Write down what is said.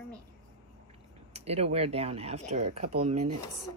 It'll wear down after a couple of minutes.